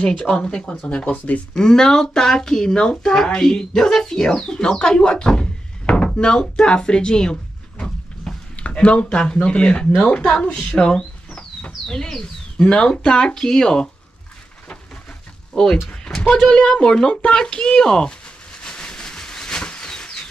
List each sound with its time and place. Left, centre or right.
0.0 s speech: left
1.1 s speech: left
1.6 s speech: centre
8.5 s speech: left
13.3 s speech: centre
15.5 s speech: centre
18.6 s a sound: left